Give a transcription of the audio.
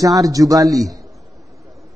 चार जुगाली।